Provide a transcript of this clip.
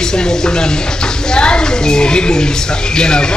Biso moko nano komibongisa bien avant.